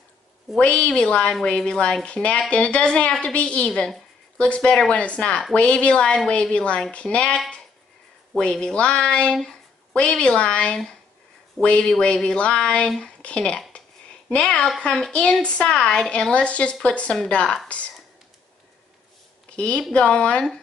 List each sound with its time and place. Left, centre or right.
0.6 s speech: centre
19.5 s a woman's voice: centre